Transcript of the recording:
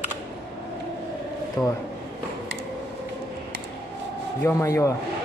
То. Ё-моё.